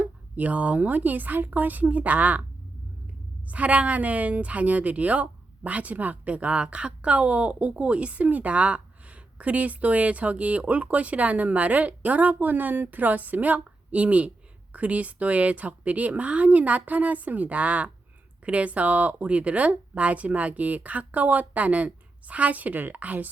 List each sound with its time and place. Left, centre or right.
0.0 s a woman's voice: right
3.5 s a woman's voice: right